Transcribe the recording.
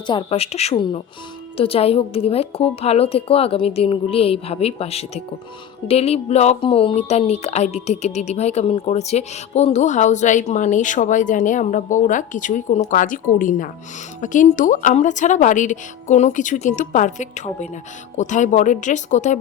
চারপাশটা শূন্য। তো যাই হোক দিদিভাই, খুব ভালো থেকো, আগামী দিনগুলি এইভাবেই পাশে থেকো। ডেলি ব্লগ মৌমিতা নিক আইডি থেকে দিদিভাই কমেন্ট করেছে, বন্ধু হাউসওয়াইফ মানেই সবাই জানে আমরা বউরা কিছুই কোনো কাজই করি না, কিন্তু আমরা ছাড়া বাড়ির কোনো কিছু কিন্তু পারফেক্ট হবে না। কোথায় বরের ড্রেস, কোথায়।